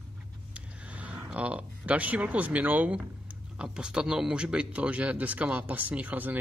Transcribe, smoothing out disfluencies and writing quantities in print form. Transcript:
A další velkou změnou a podstatnou může být to, že deska má pasivně chlazený.